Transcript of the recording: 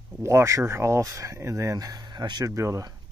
washer off, and then I should be able to